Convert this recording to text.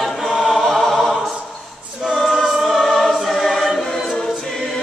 Smiles and little tears.